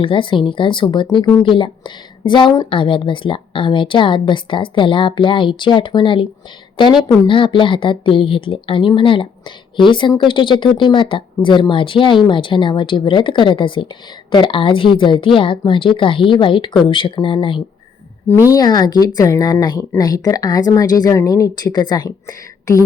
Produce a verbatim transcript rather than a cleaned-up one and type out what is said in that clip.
मुलगा सैनिकांसोबत निघून गेला. जाऊन आव्यात बसला. आव्याच्या आत बसताच त्याला आपल्या आईची आठवण आली. त्याने पुन्हा आपल्या हातात तीळ घेतले आणि म्हणाला, हे संकष्ट चतुर्थी माता, जर माझी आई माझ्या नावाचे व्रत करत असेल तर आज ही जळती आग माझे काहीही वाईट करू शकणार नाही. मी या आगीत जळणार नाही, नाहीतर आज माझे जळणे निश्चितच आहे. तीन.